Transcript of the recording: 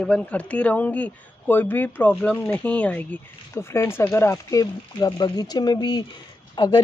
Seven करती रहूँगी, कोई भी प्रॉब्लम नहीं आएगी। तो फ्रेंड्स, अगर आपके बगीचे में भी अगर।